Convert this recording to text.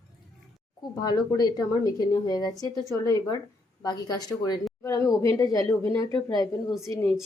খুব ভালো করে এটা আমার মেখে নেওয়া হয়ে গেছে। তো চলো এবার বাকি কাজটা করে নিই। এবার আমি ওভেনটা জ্বালিয়ে ওভেনে একটা ফ্রাই প্যান বসিয়ে নিয়েছি।